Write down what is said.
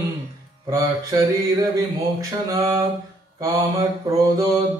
प्राक्शरीरविमोक्षणात् कामक्रोधो।